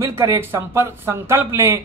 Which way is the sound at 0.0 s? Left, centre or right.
Centre.